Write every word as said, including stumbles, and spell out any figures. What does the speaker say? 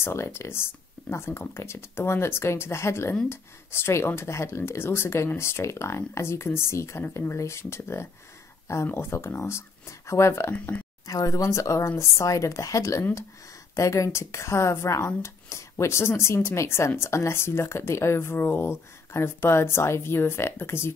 Solid, is nothing complicated. The one that's going to the headland, straight onto the headland, is also going in a straight line, as you can see kind of in relation to the um, orthogonals. However, however, the ones that are on the side of the headland, they're going to curve round, which doesn't seem to make sense unless you look at the overall kind of bird's eye view of it, because you